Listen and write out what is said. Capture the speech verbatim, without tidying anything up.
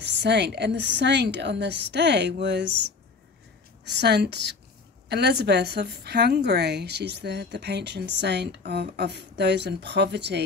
Saint. And the saint on this day was Saint Elizabeth of Hungary. She's the, the patron saint of, of those in poverty.